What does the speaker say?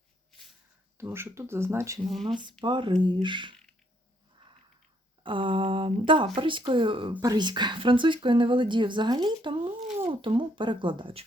Тому що тут зазначено у нас Париж. Да, паризькою, французькою не володію взагалі, тому перекладач.